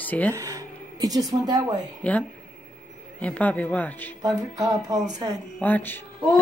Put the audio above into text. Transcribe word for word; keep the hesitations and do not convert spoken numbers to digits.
See it? It just went that way. Yep. And Poppy, watch. By uh, Paula's head. Watch. Oh.